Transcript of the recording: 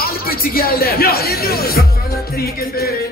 All the pretty girl them. Yeah.